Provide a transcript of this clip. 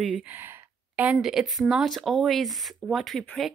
And it's not always what we